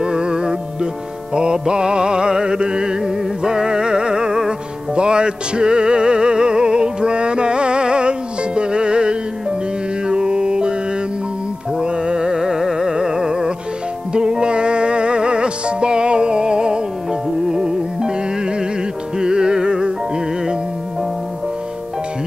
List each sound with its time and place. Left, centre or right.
0.0 s music: right
11.8 s music: right